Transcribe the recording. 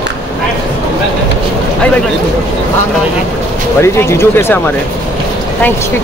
परी जी, जीजू कैसे हमारे? Thank you.